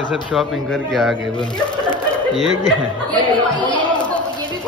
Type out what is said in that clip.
सब शॉपिंग करके आ गए बोलो। ये क्या है? ये भी।